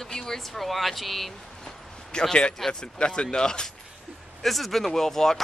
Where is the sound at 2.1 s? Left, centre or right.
Centre.